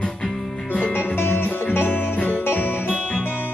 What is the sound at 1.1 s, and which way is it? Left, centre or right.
Music, left.